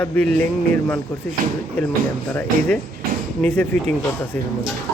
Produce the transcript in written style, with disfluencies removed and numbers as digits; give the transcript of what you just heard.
Building নির্মাণ করছি শুধু অ্যালুমিনিয়াম দ্বারা। এই যে নিচে ফিটিং করতেছে অ্যালুমিনিয়াম।